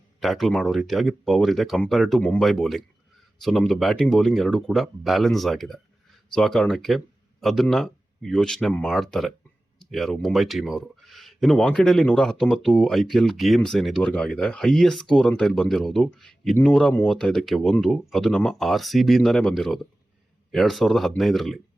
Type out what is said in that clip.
Tackle ಮಾಡೋ ರೀತಿಯಾಗಿ power ಇದೆ compare to Mumbai bowling. So ನಮ್ಮದು ಬ್ಯಾಟಿಂಗ್, ಬೌಲಿಂಗ್ ಎರಡೂ ಕೂಡ ಬ್ಯಾಲೆನ್ಸ್ ಆಗಿದೆ. ಸೊ ಆ ಕಾರಣಕ್ಕೆ ಅದನ್ನು ಯೋಚನೆ ಮಾಡ್ತಾರೆ ಯಾರು? ಮುಂಬೈ ಟೀಮ್ ಅವರು. ಇನ್ನು ವಾಂಖೆಡೆಯಲ್ಲಿ 119 IPL games ಏನು ಇದುವರೆಗೂ ಆಗಿದೆ. ಹೈಯೆಸ್ಟ್ ಸ್ಕೋರ್ ಅಂತ ಇಲ್ಲಿ ಬಂದಿರೋದು 235ಕ್ಕೆ 1. ಅದು ನಮ್ಮ RCBಯಿಂದನೇ ಬಂದಿರೋದು 2015ರಲ್ಲಿ.